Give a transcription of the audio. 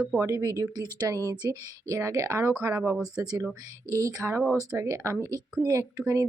পরে ভিডিও ক্লিপসটা নিয়েছি, এর আগে আরও খারাপ অবস্থা ছিল। এই খারাপ অবস্থাকে আমি এক্ষুনি একটুখানি।